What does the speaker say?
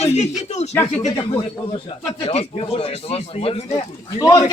Як я тебе хочу? Хто такий? Хто?